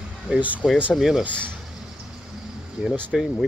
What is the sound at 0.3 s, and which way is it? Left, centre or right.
Speech, centre.